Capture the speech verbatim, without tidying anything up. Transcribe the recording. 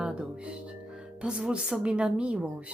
Radość. Pozwól sobie na miłość.